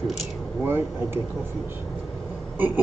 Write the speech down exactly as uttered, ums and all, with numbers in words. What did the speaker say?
Why I get confused?